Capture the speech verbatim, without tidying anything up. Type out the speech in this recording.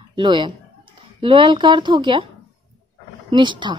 Loyal. Loyal का अर्थ हो गया निष्ठा।